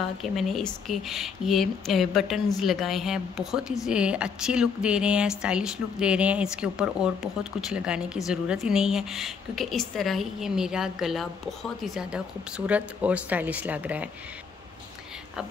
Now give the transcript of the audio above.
के मैंने इसके ये बटन्स लगाए हैं, बहुत ही अच्छी लुक दे रहे हैं, स्टाइलिश लुक दे रहे हैं। इसके ऊपर और बहुत कुछ लगाने की ज़रूरत ही नहीं है, क्योंकि इस तरह ही ये मेरा गला बहुत ही ज़्यादा खूबसूरत और स्टाइलिश लग रहा है। अब।